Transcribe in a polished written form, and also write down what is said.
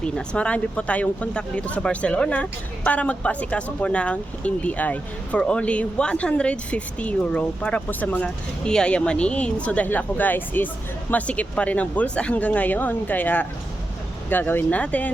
Pinas. Marami po tayong contact dito sa Barcelona para magpaasikaso po ng NBI for only €150 para po sa mga yayamanin. So dahil ako guys is masikip pa rin ang bulsa hanggang ngayon, kaya gagawin natin.